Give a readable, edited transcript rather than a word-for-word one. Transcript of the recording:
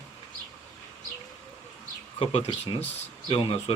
Kapatırsınız ve ondan sonra.